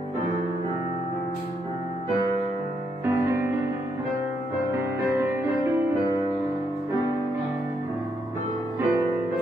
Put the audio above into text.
(no speech)